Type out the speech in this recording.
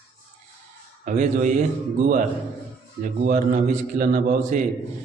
હવે જોઈએ ગુવાર, જે ગુવારના 20 કિલોના ભાવ છે.